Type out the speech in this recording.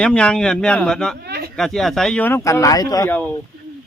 ยมยางเงินแม่นเบิดเนาะก็สิอาศัยอยู่นำกันหลายตัว เดียว